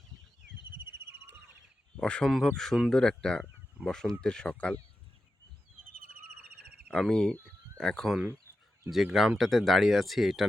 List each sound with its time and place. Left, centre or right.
0.8 s cricket: right
2.0 s speech: centre
2.6 s speech: centre
6.9 s speech: centre